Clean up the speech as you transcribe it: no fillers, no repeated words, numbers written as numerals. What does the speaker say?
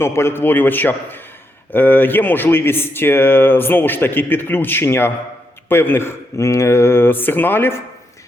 Перетворювача. Є можливість знову ж таки підключення певних сигналів.